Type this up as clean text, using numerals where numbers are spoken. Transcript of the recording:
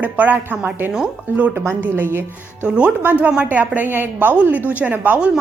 પરાઠા માટેનો લોટ બાંધી લઈએ. તો લોટ બાંધવા માટે આપણે અહીંયા એક બાઉલ લીધું છે અને બાઉલમાં